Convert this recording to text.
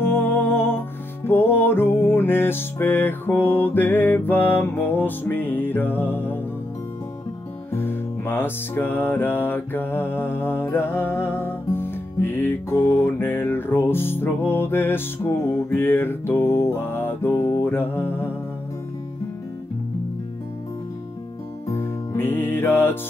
Por un espejo debamos mirar, más cara a cara y con el rostro descubierto adorar. Mirad.